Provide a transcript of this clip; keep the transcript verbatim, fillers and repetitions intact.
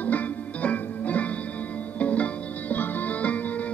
(no speech)